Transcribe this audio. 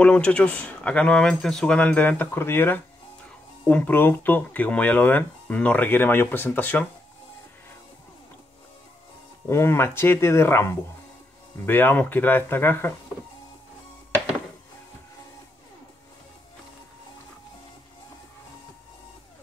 Hola muchachos, acá nuevamente en su canal de Ventas Cordillera. Un producto que, como ya lo ven, no requiere mayor presentación. Un machete de Rambo. Veamos qué trae esta caja.